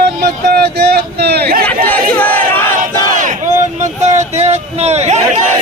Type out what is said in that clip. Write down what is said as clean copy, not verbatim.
म्हणतंय देत नाही? कोण म्हणतंय देत नाही?